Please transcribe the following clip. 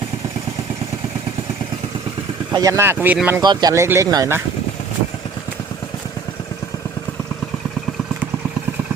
พญานาควินมันก็จะเล็กๆหน่อยนะ